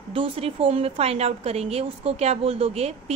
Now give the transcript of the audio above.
दूसरी फॉर्म में find out करेंगे, उसको क्या बोल दोगे?